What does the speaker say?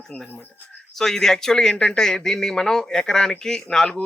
అనమాట. సో ఇది యాక్చువల్గా ఏంటంటే దీన్ని మనం ఎకరానికి 4